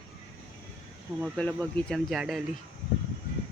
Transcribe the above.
આમાં પેલો બગીચામાં જાડેલી.